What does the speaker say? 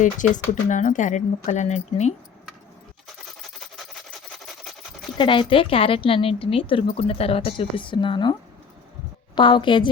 Great చేసుకుంటున్నాను carrot ముక్కలన్నింటినీ. ఇక్కడైతే క్యారెట్లన్నింటినీ తురుముకున్న తర్వాత చూపిస్తున్నాను. పావు కేజీ.